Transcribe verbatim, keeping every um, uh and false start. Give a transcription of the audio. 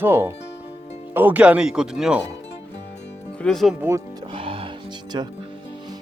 여기 안에 있거든요. 그래서 뭐 아, 진짜.